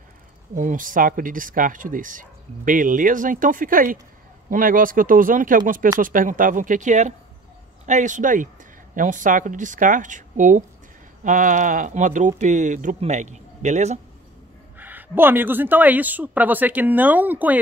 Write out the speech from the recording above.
Um saco de descarte desse. Beleza? Então fica aí. Um negócio que eu estou usando, que algumas pessoas perguntavam o que que era. É isso daí. É um saco de descarte ou uma drop mag. Beleza? Bom, amigos, então é isso. Para você que não conhece.